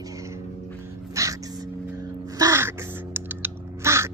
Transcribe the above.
Fox, Fox, Fox.